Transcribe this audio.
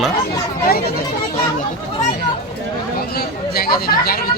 না।